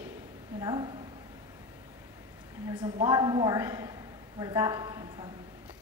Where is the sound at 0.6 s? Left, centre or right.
Centre.